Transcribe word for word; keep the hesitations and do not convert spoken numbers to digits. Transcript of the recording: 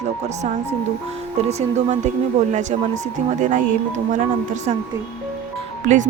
लवकर सांग सिंधू. तरी सिंधू म्हणते की मी बोलण्याच्या मनस्थितीमध्ये नाही आहे, मी तुम्हाला नंतर सांगते, प्लीज.